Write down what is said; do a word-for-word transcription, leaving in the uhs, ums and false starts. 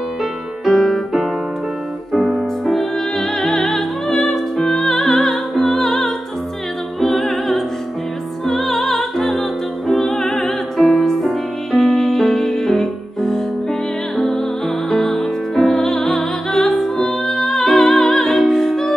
Travel to see the world. There's such a lot of world to see. We are after the sun.